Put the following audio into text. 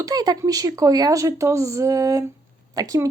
Tutaj tak mi się kojarzy to z takimi